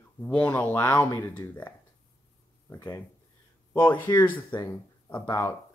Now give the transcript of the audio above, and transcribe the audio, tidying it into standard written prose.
won't allow me to do that. Okay. Well, here's the thing about